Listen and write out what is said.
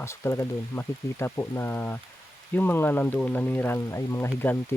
Pasok talaga doon, makikita po na yung mga nandoon naninirahan ay mga higante.